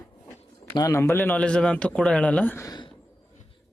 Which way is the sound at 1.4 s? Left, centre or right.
Centre.